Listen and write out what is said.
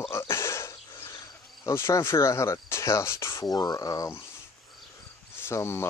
I was trying to figure out how to test for some